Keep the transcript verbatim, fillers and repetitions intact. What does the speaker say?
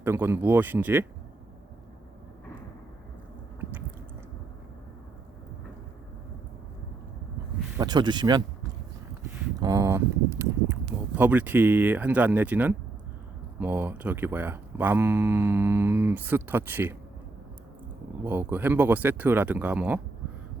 건 무엇인지 맞춰주시면 어, 뭐 버블티 한 잔 내지는 뭐 저기 뭐야 맘스터치 뭐 그 햄버거 세트라든가 뭐.